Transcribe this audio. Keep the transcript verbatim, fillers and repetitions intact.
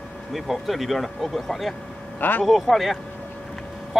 没跑，这里边呢，哦，快花脸啊！哦，花脸。